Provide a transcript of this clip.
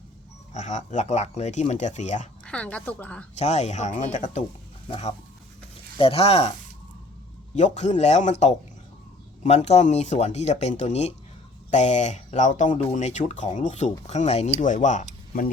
นะฮะหลักๆเลยที่มันจะเสีย หางกระตุกเหรอคะ ใช่หางมันจะกระตุกนะครับ แต่ถ้า ยกขึ้นแล้วมันตก มันก็มีส่วนที่จะเป็นตัวนี้ แต่เราต้องดูในชุดของลูกสูบข้างในนี้ด้วยว่ามัน